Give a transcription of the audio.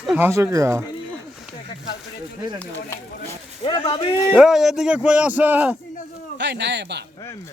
হাসো কে? এদিকে কই আছে?